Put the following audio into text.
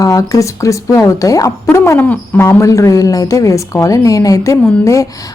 Crisp crisp అవుతాయి. అప్పుడు మనం మామూలు రొయ్యలను అయితే వేసుకోవాలి. నేనైతే ముందే